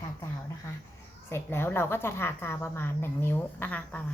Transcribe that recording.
ทากาวนะคะ เสร็จแล้วเราก็จะทากาวประมาณ 1 นิ้วนะคะประมาณ